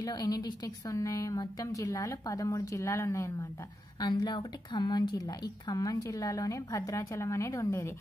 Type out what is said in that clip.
ఎన్ని డిస్ట్రిక్ట్స్ ఉన్నాయి? మొత్తం జిల్లాలు 13 జిల్లాలు ఉన్నాయన్నమాట. అందులో ఒకటి ఖమ్మం జిల్లా. ఈ ఖమ్మం జిల్లాలోనే భద్రాచలం అనేది ఉండేది.